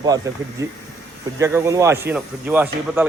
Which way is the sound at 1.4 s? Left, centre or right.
Centre.